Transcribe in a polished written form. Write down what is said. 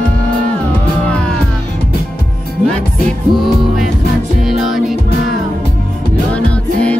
רק סיפור אחד שלא נגמר, לא נותן.